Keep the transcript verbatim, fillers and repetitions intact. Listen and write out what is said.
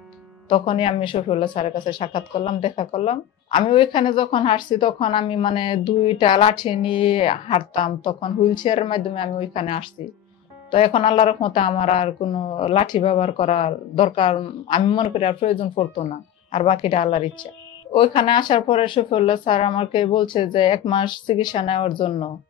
তখনই আমি শফিউল্লাহ স্যারের কাছে সাক্ষাৎ করলাম, দেখা করলাম। আমি ওইখানে যখন হাঁটছি তখন আমি মানে দুইটা লাঠি নিয়ে হাঁটতাম, তখন হুইল চেয়ারের মাধ্যমে আমি ওইখানে আসছি। তো এখন আল্লাহর রহমতে আমার আর কোনো লাঠি ব্যবহার করার দরকার আমি মনে করি আর প্রয়োজন পড়তো না, আর বাকিটা আল্লাহর ইচ্ছা। ওইখানে আসার পরে শফিউল্লাহ স্যার আমাকে বলছে যে এক মাস চিকিৎসা নেওয়ার জন্য।